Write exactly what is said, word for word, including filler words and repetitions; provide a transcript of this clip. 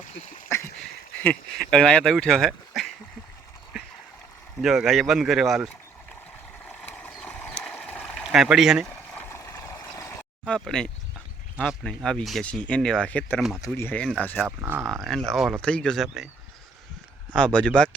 હવે અહીંયા તો ઉઠ્યો હે. જો ગાઈએ બંધ કર્યો હાલ, કાંઈ પડી છે ને. આપણે આપણે આવી ગયા છીએ એને ખેતરમાં. થોડી હે એંડા છે આપણા, એંડા ઓલો થઈ ગયો છે આપણે આ બાજુ બાકી.